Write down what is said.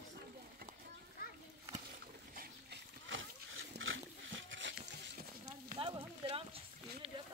بابا، هم درام.